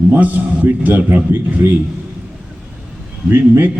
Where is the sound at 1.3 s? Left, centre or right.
Right.